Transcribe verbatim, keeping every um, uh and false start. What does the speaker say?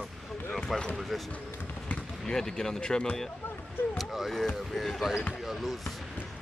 You know, fight for position. You had to get on the treadmill yet? Uh, yeah, I mean, it's like it be uh, loose.